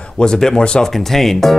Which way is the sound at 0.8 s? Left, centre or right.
Centre.